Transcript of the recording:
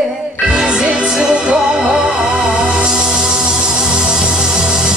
Easy to go on.